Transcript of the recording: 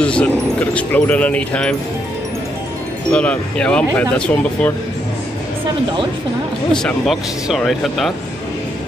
That could explode at any time. But yeah, I haven't played this one before. $7 for that. Oh, $7. It's alright, hit that.